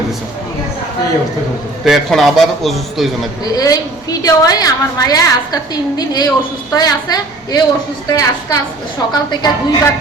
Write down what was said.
এই অবস্থা চলছে। তো এখন আবার অসুস্থ হয়েছে নাকি? এই ফিটে হয় আমার মায়া আজকে 3 দিন এই অসুস্থ হয়ে আছে। এই অসুস্থ হয়ে আজকে সকাল থেকে দুইবার।